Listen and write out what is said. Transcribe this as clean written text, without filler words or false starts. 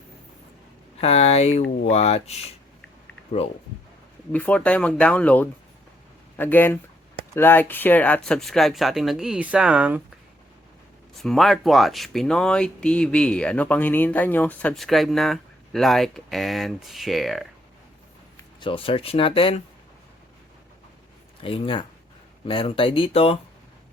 HiWatch Pro. Before tayo mag-download, again, like, share at subscribe sa ating nag-iisang Smartwatch Pinoy TV. Ano pang hinihintay nyo? Subscribe na, like, and share. So, search natin. Ayun nga. Meron tayo dito.